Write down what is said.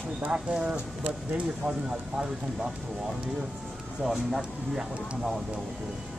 Back there, but then you're charging like $5 or $10 for water here. So I mean, that you'd be at like a $10 bill with this.